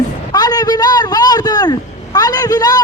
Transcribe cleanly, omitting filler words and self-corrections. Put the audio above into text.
Aleviler vardır. Aleviler.